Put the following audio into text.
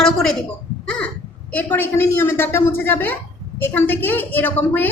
করে দিব। হ্যাঁ, এরপর এখানে নিয়মের দাগটা মুছে যাবে, এখান থেকে এরকম হয়ে।